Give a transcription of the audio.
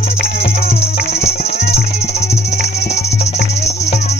(no speech)